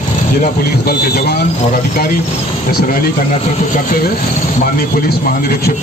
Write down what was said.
जिला पुलिस बल के जवान और अधिकारी इस रैली का नेतृत्व करते हुए माननीय पुलिस महानिरीक्षक।